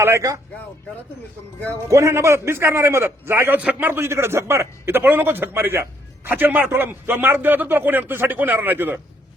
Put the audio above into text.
आलाय का? कोण ह्यांना मदत? मीच करणार आहे मदत. जागेवर झक मार तुझी तिकडे, झक मार. इथं पळू नको झक मारीच्या. खाचेल मार तुला. तुला मार दिला तर तुला कोण येणार? तुझ्यासाठी कोण येणार नाही तिथं.